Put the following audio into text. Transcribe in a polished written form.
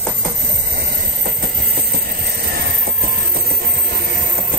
(no speech)